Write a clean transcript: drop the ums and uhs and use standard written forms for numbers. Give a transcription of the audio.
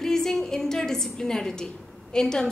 Increasing interdisciplinarity in terms